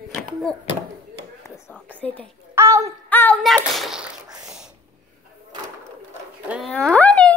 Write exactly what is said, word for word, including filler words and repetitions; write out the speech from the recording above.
It's opposite day. Oh, oh no! Honey!